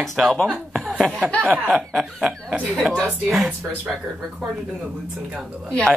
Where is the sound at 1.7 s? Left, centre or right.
Centre.